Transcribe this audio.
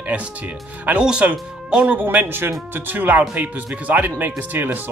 S tier. And also, honourable mention to Too Loud Papers, because I didn't make this tier list, so